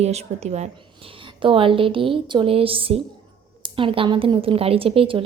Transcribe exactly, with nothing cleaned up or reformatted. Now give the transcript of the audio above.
বৃহস্পতিবার। তো অলরেডি চলে এসেছি আর আমাদের নতুন গাড়ি চেপেই চলে।